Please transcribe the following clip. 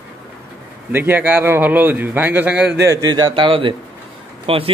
ଦେଖିବା କାହାର ଭଲ ହଉଛି। ଭାଇଙ୍କ ସାଙ୍ଗରେ ଦେ, ଯା ତାଳ ଦେ। କଣ?